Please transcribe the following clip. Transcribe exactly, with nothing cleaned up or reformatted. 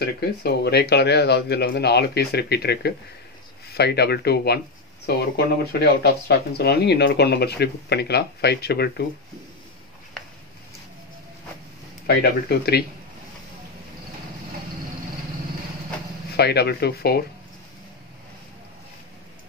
இருக்குது. ஸோ ஒரே கலரே, அதாவது இதில் வந்து நாலு பீஸ் ரிப்பீட் இருக்குது. Five double two one. So ஒரு கோட் நம்பர் சொல்லி அவுட் ஆஃப் ஸ்டாக்னு சொன்னாலும் நீங்கள் இன்னொரு கோட் நம்பர் சொல்லி புக் பண்ணிக்கலாம். Five triple two, five double two three, five double two four.